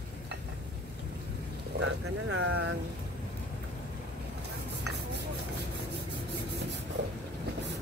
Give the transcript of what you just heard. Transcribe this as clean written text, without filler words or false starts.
Saka na lang.